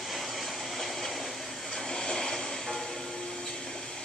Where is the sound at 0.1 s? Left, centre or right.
Centre.